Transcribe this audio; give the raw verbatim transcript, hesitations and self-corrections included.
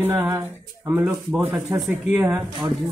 है, हम लोग बहुत अच्छा से किए हैं और।